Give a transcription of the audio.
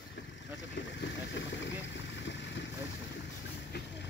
ऐसे फेरो, ऐसे पकड़ के ऐसे।